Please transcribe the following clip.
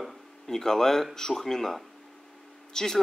Николая Шухмина. Численно.